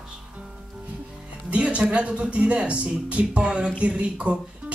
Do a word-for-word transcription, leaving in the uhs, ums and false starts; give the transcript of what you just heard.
Dio ci ha creato tutti diversi, chi povero, chi ricco.